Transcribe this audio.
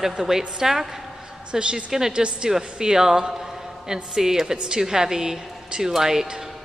Of the weight stack. So she's gonna just do a feel and see if it's too heavy, too light.